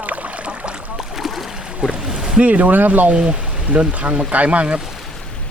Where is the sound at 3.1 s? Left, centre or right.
Right.